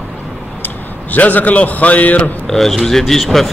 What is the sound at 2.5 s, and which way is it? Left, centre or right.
Speech, centre.